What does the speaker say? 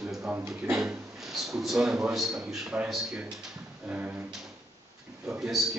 Lepanto, kiedy skłócone wojska hiszpańskie, papieskie.